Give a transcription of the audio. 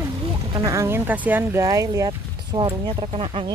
Terkena angin, kasihan guys, lihat warungnya terkena angin.